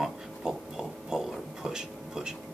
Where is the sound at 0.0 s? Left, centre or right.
Centre.